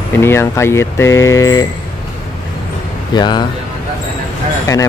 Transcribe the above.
Ini yang KYT ya.